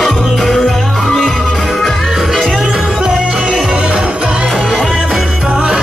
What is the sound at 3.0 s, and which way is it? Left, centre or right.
Music, right.